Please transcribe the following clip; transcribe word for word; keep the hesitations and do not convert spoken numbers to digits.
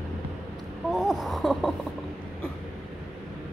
Oh.